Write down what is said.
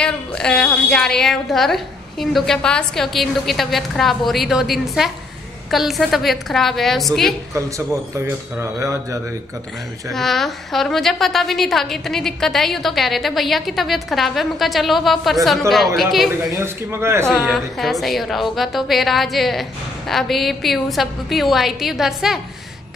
और हम जा रहे हैं उधर इंदु के पास, क्योंकि इंदु की तबीयत खराब हो रही 2 दिन से, कल से तबीयत खराब है उसकी। कल से बहुत तबीयत खराब है, आज ज्यादा दिक्कत में बेचारी। हाँ, और मुझे पता भी नहीं था कि इतनी दिक्कत है। यूँ तो कह रहे थे भैया की तबीयत खराब है, मैं कहा चलो वो परसों कह रही थी कि उसकी, मगर ऐसा ही है, ऐसा ही हो रहा होगा। तो फिर आज अभी पीयू आई थी उधर से।